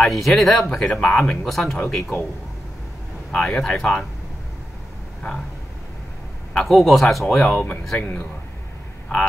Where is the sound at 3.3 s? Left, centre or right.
Centre.